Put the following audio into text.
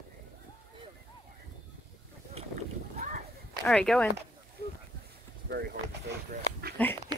All right, go in. It's very hard to photograph.